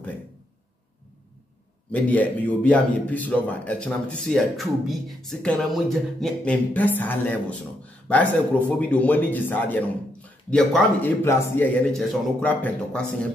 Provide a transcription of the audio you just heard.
Pɛ. Me deɛ, meyɛ obi a meyɛ peace lover. Ɛkyena mete sɛ yɛatwa obi sika na mogya ne mempɛ saa levels no. Baayɛ sɛ nkurɔfoɔ bi deɛ, ɔmo ani gye saa adeɛ no ho. Deɛ Kwame A Plus yɛyɛ no kyerɛ sɛ ɔno kora pɛ ntɔkwa sen.